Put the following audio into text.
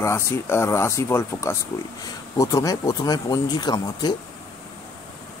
রাশিফল প্রকাশ করি। প্রথমে পঞ্জিকা মতে।